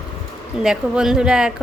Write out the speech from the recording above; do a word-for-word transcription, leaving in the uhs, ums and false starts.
দেখো বন্ধুরা, এখন।